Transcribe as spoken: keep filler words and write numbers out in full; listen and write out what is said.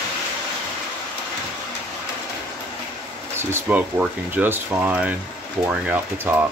See smoke working just fine, pouring out the top.